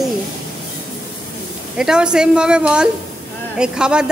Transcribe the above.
এটাও সেম ভাবে বল। এই খাবার।